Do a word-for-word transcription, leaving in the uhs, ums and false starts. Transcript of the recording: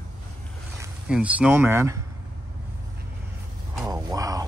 In Snowman. Oh, wow.